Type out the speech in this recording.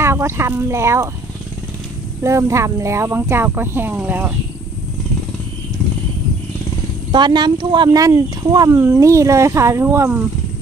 าก็ทำแล้ว เริ่มทำแล้ว บางเจ้าก็แห้งแล้ว ตอนน้ำท่วมนั่นท่วมนี่เลยค่ะ ท่วม